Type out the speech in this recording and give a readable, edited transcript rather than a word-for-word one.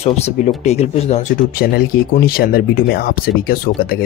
सब सभी लोग take help YouTube channel की एक और शानदार वीडियो में आप सभी का स्वागत है।